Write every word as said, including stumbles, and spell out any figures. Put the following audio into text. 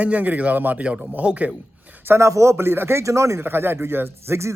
ညံ့ခဲ့တဲ့ကစားသမားတယောက်တော့မဟုတ်ခဲ့ဘူး။ Center forward play အကိတ်ကျွန်တော်အနေနဲ့တခါကျရင်တွေ့ရ Zirkzee။